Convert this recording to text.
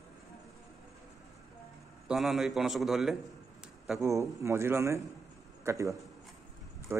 ବର୍ତ୍ତମାନ ଆମେ ଏଇ ପଣସକୁ ଧରିଲେ, ତାକୁ ମଝିରୁ ଆମେ କାଟିବା। ତ।